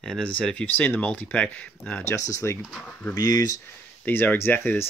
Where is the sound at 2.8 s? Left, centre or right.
Left.